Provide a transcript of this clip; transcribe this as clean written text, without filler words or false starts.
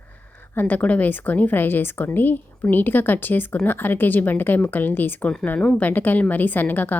అంతా కూడా వేసుకొని ఫ్రై చేసుకోండి. ఇప్పుడు నీట్గా కట్ చేసుకున్న అర కేజీ బెండకాయ ముక్కల్ని తీసుకుంటున్నాను. బెండకాయలు మరీ సన్నగా.